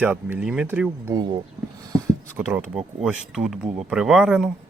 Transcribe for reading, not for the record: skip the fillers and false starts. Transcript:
Мм було, з котрого то боку, ось тут було приварено.